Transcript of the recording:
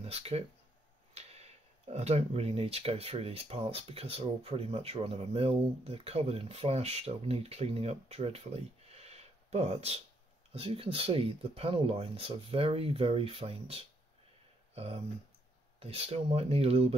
This kit. I don't really need to go through these parts because they're all pretty much run of a mill. They're covered in flash, they'll need cleaning up dreadfully. But as you can see, the panel lines are very, very faint. They still might need a little bit.